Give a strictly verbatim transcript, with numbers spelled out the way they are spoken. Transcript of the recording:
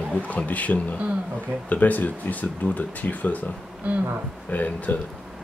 Good condition. Uh. Mm. Okay. The best is, is to do the teeth first. Uh. Mm. Ah. And uh,